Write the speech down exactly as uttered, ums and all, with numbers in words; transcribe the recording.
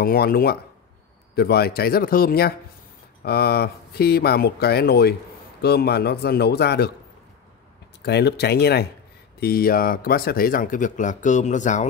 Ngon đúng không ạ? Tuyệt vời, cháy rất là thơm nhá. À, khi mà một cái nồi cơm mà nó nấu ra được cái lớp cháy như này thì uh, các bác sẽ thấy rằng cái việc là cơm nó ráo.